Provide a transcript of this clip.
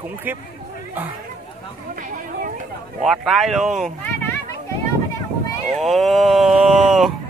Khủng khiếp. Quá trái luôn. Ồ.